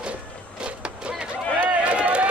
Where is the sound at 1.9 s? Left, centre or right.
Right.